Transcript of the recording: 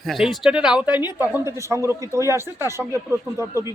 সেই স্টেটের আওতায় নিয়ে তখন থেকে সংরক্ষিত হয়ে আসছে। তার সঙ্গে প্রত্নতত্ত্ব।